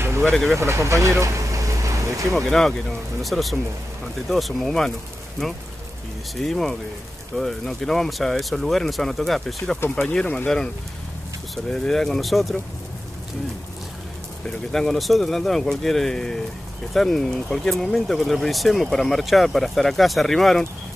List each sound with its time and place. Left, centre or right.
0.3 s speech: centre
0.6 s speech: right
2.3 s speech: centre
6.4 s speech: centre
9.8 s speech: centre
11.5 s speech: centre
14.4 s speech: centre